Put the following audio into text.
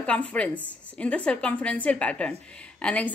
Circumference, in the circumferential pattern. An